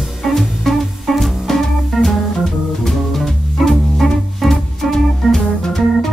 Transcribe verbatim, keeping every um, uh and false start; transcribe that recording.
(no speech)